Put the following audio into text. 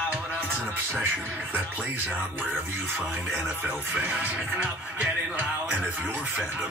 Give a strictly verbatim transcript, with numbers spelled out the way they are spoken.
It's an obsession that plays out wherever you find N F L fans. And if your fandom